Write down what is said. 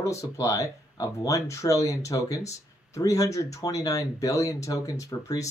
Total supply of 1 trillion tokens, 329 billion tokens for pre.